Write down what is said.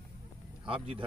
आप जी।